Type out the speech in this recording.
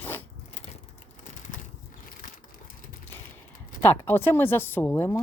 Так, а оце ми засолимо.